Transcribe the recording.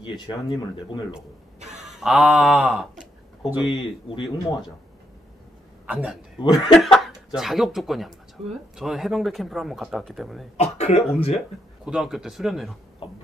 이게 재한님을 내보내려고요. 아, 거기 우리 응모하자. 안돼 안돼. 왜? 자. 자격 조건이 안 맞아. 왜? 저는 해병대 캠프를 한번 갔다 왔기 때문에. 아, 그래? 언제? 고등학교 때 수련회로.